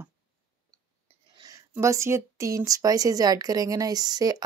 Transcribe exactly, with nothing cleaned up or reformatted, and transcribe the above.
बस ये तीन स्पाइसेस ऐड करेंगे ना, इससे।